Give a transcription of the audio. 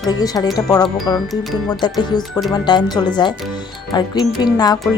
গিয়ে শাড়িটা পরাবো, কারণ ক্রিম্পিং করতে একটা হিউজ পরিমাণ টাইম চলে যায়। আর ক্রিম্পিং না করলে